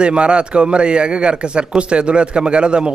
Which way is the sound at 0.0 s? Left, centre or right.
Right.